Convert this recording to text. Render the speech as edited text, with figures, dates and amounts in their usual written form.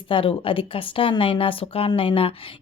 అది కష్టాన్నైనా సుఖాన్నైనా.